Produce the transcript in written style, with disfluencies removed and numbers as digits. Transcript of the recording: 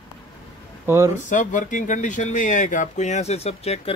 और सब working condition में ही आएगा, आपको यहाँ से सब चेक कर।